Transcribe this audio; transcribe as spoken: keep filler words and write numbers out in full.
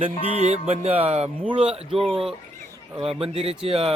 नंदी हे मन मूळ जो अ, मंदिराची.